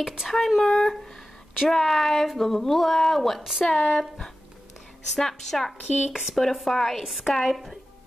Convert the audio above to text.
Timer, Drive, blah blah blah, WhatsApp, Snapchat, Kik, Spotify, Skype.